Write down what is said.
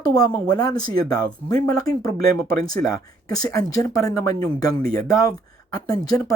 Tuwa mang wala na si Yadav, may malaking problema pa rin sila kasi andyan pa rin naman yung gang ni Yadav at nandyan pa